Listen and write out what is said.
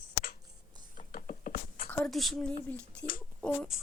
Kardeşimle birlikte.